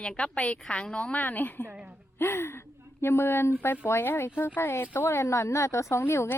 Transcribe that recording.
อย่างกับไปขางน้องมาเนี่ย ใช่ค่ะ อย่าเมินไปปล่อยไอ้คือก็ไอ้ตัวอะไรหน่อยหน่อยตัวสองนิ้วไง